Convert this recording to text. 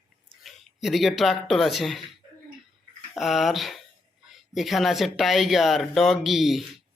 এদিকে ট্রাক্টর আছে, আর এখানে আছে টাইগার, ডগি।